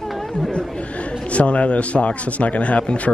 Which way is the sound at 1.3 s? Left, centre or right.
Left.